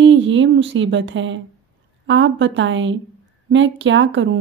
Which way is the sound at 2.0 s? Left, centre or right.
Right.